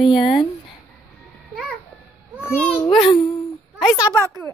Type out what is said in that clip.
Ayan. Ay, saba ko.